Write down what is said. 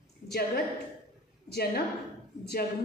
जगत, जनक, जगमोहन।